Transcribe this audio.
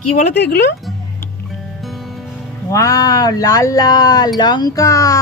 কি বলতো এগুলো? ওয়াও, লাল লাল লঙ্কা।